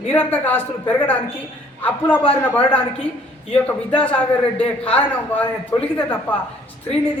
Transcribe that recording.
నిరర్థక ఆస్తులు పెరగడానికి, అప్పుల బారిన పడడానికి ఈ యొక్క విద్యాసాగర్ రెడ్డి కారణం. వారిని తొలగితే తప్ప స్త్రీనిధి.